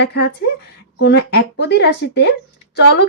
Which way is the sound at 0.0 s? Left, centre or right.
Left.